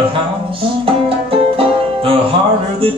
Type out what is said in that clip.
House, the harder the